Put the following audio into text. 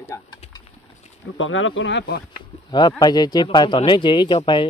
Pais ces pais tom neb ces ib co pais.